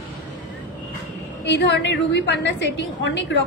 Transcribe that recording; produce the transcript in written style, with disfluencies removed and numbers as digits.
এই ধরনের রুবি পান্না সেটিং অনেক।